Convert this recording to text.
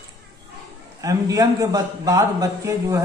MDM के बाद बच्चे जो है।